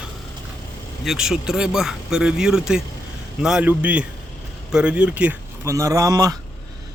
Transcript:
Якщо треба перевірити на любі перевірки, панорама.